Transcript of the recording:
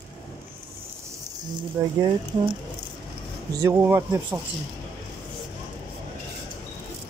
Mini baguette, 0,29 centimes.